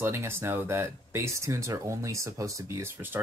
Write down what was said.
Letting us know that Basetunes are only supposed to be used for